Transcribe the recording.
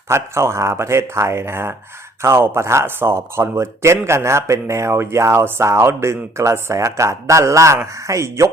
พัดเข้าหาประเทศไทยนะฮะเข้าปะทะสอบ convergence กันนะเป็นแนวยาวสาวดึงกระแสอากาศด้านล่างให้ยก